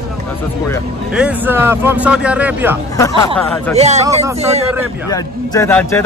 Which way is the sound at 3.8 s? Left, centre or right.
Centre.